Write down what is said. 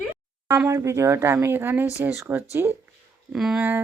আমার ভিডিওটা আমি এখানেই শেষ করছি।